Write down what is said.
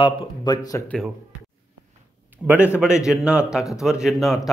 आप बच सकते हो। बड़े से बड़े जिन्नात, ताकतवर जिन्नात।